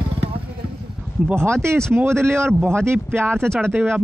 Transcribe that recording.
बहुत ही स्मूथली और बहुत ही प्यार से चढ़ते हुए।